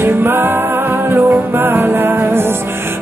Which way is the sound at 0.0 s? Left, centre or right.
Right.